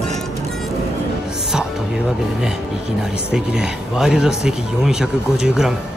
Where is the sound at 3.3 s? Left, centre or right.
Centre.